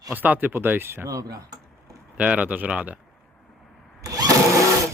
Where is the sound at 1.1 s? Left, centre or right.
Right.